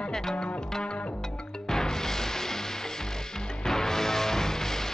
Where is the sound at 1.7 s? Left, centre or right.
Centre.